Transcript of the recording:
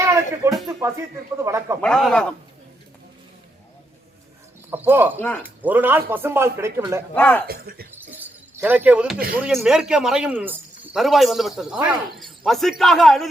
எனக்கு கொடுத்து பசி தீர்ப்பது வழக்கம். அப்போ ஒரு நாள் பசும்பால் கிடைக்கவில்லை. கிழக்கே உதித்து சூரியன் மேற்கே மறையும் தருவாய் வந்துவிட்டது. பசிக்காக அழுது.